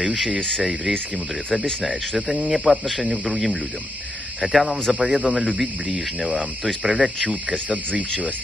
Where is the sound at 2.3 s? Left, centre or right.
Centre.